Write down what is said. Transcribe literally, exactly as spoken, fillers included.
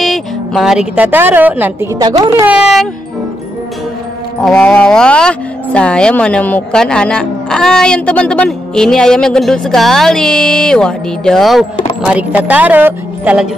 Mari kita taruh, nanti kita goreng. Wah, wah, wah, wah. Saya menemukan anak ayam teman-teman. Ini ayamnya gendut sekali. Wadidaw. Mari kita taruh. Kita lanjut.